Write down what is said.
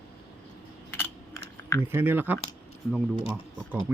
มีแค่นี้แหละครับ ลองดูอ๋อประกอบ